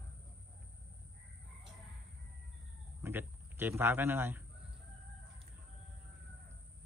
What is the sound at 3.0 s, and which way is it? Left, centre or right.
A man's voice, centre.